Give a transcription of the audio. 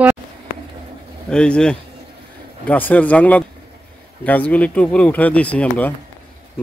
এই যে গাছের জানলা, গাছগুলো একটু উপরে উঠায় দিয়েছি আমরা।